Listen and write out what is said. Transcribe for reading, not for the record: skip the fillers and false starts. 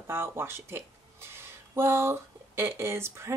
About washi tape? Well, it is pretty